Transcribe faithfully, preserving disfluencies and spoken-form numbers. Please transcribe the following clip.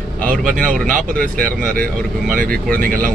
அவர் பார்த்தீங்கன்னா ஒரு நாற்பது வயசில் இறந்தார். அவருக்கு மனைவி குழந்தைங்கள்லாம்.